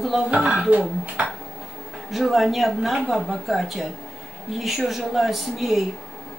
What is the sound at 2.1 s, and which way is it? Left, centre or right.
A woman's voice, centre.